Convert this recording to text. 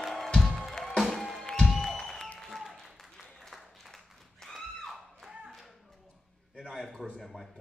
And I, of course, am Mike.